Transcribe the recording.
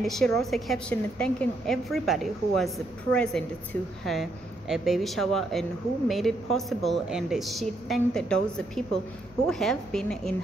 She wrote a caption thanking everybody who was present to her baby shower and who made it possible, and she thanked those people who have been in.